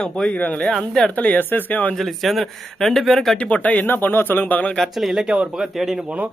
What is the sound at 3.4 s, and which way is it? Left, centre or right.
Speech, left.